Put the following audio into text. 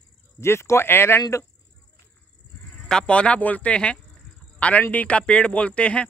जिसको एरंड का पौधा बोलते हैं, अरंडी का पेड़ बोलते हैं।